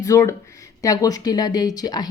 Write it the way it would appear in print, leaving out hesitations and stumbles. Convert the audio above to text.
जोड त्या गोष्टीला द्यायची आहे.